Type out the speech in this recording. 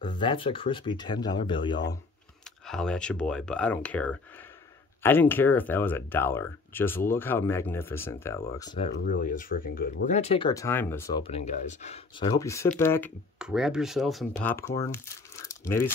That's a crispy $10 bill, y'all. Holla at your boy, but I don't care. I didn't care if that was $1. Just look how magnificent that looks. That really is freaking good. We're going to take our time this opening, guys. So I hope you sit back, grab yourself some popcorn, maybe